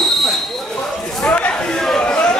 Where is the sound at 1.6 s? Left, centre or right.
Centre.